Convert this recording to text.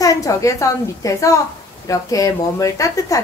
적외선 밑에서 이렇게 몸을 따뜻하게.